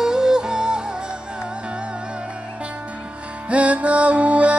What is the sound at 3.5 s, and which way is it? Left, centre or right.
Music, right.